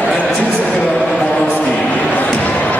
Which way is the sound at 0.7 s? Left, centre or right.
Left.